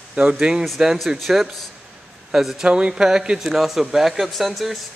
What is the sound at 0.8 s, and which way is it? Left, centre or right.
A man's voice, centre.